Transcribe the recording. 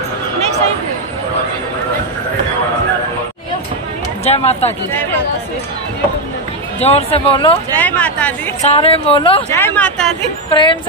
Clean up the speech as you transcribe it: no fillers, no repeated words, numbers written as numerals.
जय माता की। जोर से बोलो। जय माता दी। सारे बोलो। जय माता दी। प्रेम से।